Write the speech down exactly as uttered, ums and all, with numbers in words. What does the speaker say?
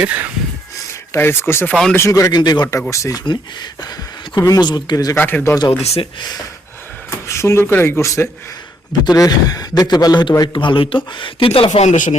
Tiles করছে, foundation করে কিন্তু এই ঘরটা করছে, এই জন্যই খুবই মজবুত করে যে কাঠের দরজাও দিছে, সুন্দর করে ই করছে। ভিতরে দেখতে পারলে হয়তো বা একটু ভালো হইতো। তিনতলা ফাউন্ডেশন।